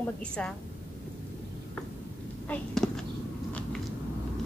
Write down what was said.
Mag-isa. Ay.